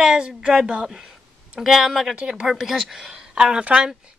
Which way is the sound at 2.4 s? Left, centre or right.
Centre.